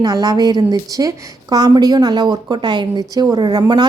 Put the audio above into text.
நல்லாவே இருந்துச்சு. காமெடியும் நல்லா ஒர்க் அவுட் ஆகிருந்துச்சு. ஒரு ரொம்ப நாள்.